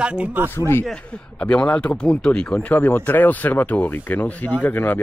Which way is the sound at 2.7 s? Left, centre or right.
Left.